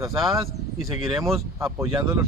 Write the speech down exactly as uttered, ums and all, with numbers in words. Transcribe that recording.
Asadas y seguiremos apoyando los